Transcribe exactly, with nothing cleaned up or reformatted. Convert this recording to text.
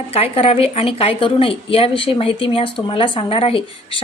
काय करावे आणि काय करू नये याविषयी माहिती मी आज तुम्हाला सांगणार आहे.